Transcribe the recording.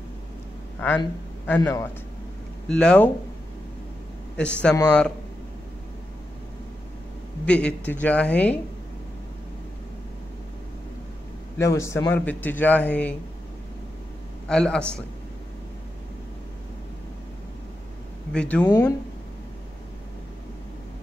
عن النواة لو استمر باتجاهه، لو استمر باتجاهه الأصلي بدون.